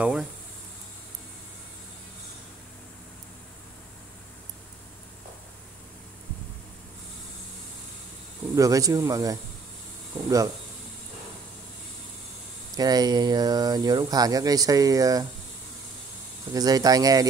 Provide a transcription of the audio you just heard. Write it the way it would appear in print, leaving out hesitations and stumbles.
Này. Cũng được đấy chứ mọi người, cũng được. Cái này nhiều lúc hàn các cái dây tai nghe đi.